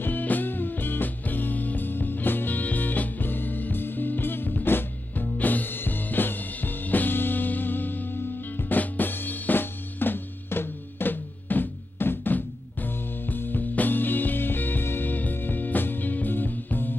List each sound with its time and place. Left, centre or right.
0.0 s music: left